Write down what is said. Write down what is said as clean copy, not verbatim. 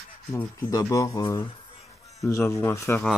Donc tout d'abord, nous avons affaire à